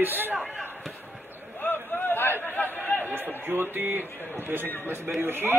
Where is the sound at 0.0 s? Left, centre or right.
Right.